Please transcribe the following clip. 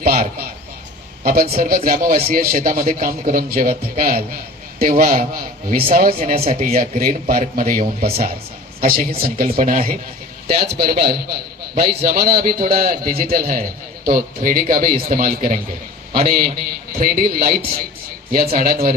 Park. आपण सर्व ग्रामवासीय शेतामध्ये काम करून जेव्हा थकाल, तेव्हा विसावा घेण्यासाठी या ग्रीन पार्क मध्ये येऊन बसाल, अशी ही संकल्पना आहे. त्याचबरोबर भाई, जमाना अभी थोड़ा डिजिटल है, तो 3D का भी इस्तेमाल करेंगे आणि 3D lights या झाडांवर.